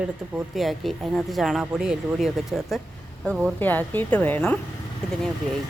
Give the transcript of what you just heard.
എടുത്ത് പൂർത്തിയാക്കി അതിനകത്ത് ചാണകപ്പൊടി എല്ലുപൊടിയൊക്കെ ചേർത്ത് അത് പൂർത്തിയാക്കിയിട്ട് വേണം ഇതിനെ ഉപയോഗിക്കാൻ.